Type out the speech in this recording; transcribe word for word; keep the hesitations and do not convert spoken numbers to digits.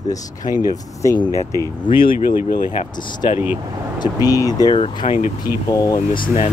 This kind of thing that they really, really, really have to study to be their kind of people and this and that.